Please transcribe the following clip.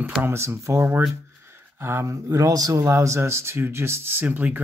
Promisum forward. It also allows us to just simply